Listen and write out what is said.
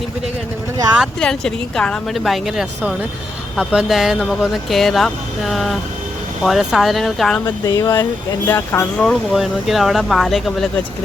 പാനിപ്പൂരിയൊക്കെ ഉണ്ട്. ഇവിടെ രാത്രിയാണ് ശരിക്കും കാണാൻ വേണ്ടി ഭയങ്കര രസമാണ്. അപ്പോൾ എന്തായാലും നമുക്കൊന്ന് കയറാം. ഓരോ സാധനങ്ങൾ കാണുമ്പോൾ ദൈവം എന്റെ കൺട്രോൾ പോയാണ്. നോക്കിയാൽ അവിടെ മാലയൊക്കെ പോലൊക്കെ വെച്ചിട്ട്.